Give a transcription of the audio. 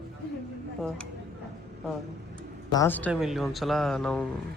ಹಾಂ ಹಾಂ. Last time ಇಲ್ಲಿ ಒಂದ್ಸಲ ನಾವು.